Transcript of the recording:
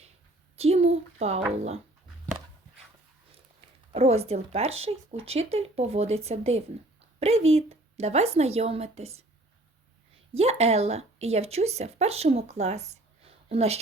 Тімо Паула. Розділ перший. Учитель поводиться дивно. Привіт! Давай знайомитись. Я Елла, і я вчуся в першому класі. У нас